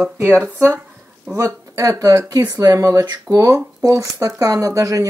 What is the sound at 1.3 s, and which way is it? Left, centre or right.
Speech, right.